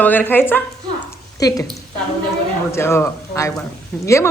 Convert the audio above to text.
वगैरे खायचा. ठीक आहे. हो, आई पण ये मग.